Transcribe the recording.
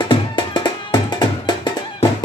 (no speech)